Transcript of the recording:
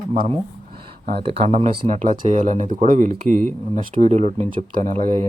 మనము అయితే కండమ్నేషన్ ఎట్లా చేయాలనేది కూడా వీళ్ళకి నెక్స్ట్ వీడియోలో నేను చెప్తాను. ఎలాగ.